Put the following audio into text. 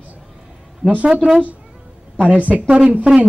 Nosotros, para el sector enfrente,